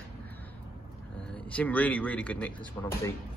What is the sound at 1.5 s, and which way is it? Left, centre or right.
Speech, centre.